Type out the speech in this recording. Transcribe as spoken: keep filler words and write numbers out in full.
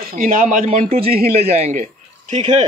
इनाम आज मंटू जी ही ले जाएंगे, ठीक है।